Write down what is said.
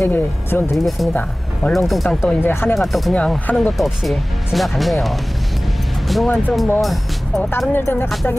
되길 기원 드리겠습니다. 얼렁뚱땅 또 이제 한 해가 또 그냥 하는 것도 없이 지나갔네요. 그동안 좀 뭐 다른 일 때문에 갑자기.